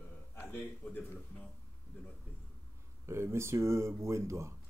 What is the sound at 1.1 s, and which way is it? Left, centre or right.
Speech, left.